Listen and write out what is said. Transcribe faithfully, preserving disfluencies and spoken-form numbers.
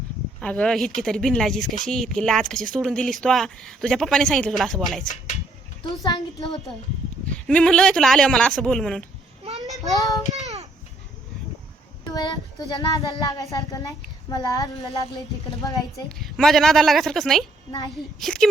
अगं, इतकी तरी बिनलाजीस कशी, इतकी लाज कशी सोडून दिलीस तू? तुझ्या पप्पाने सांगितलं तुला असं बोलायचं? तू सांगितलं होतं. मी म्हणलं नाही तुला आल्यावर मला असं बोल म्हणून? हो. वेळ तुझ्या नादाला लागायसारखं नाही. मला आरूला लागलंय, तिकडे बघायचंय. माझ्या नादाला लागायसारखंच नाही. नाही. इतकी.